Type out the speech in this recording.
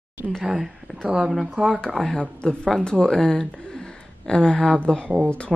Okay, it's 11 o'clock. I have the frontal in and I have the whole